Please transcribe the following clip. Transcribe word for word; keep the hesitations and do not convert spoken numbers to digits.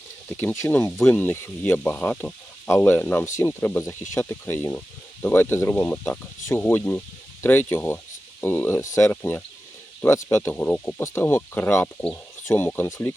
Таким чином, винних є багато, але нам всім треба захищати країну. Давайте зробимо так. Сьогодні, третього серпня дві тисячі двадцять п'ятого року, поставимо крапку в цьому конфлікті.